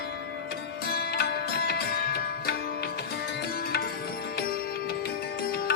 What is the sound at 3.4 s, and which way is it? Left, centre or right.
Music, left.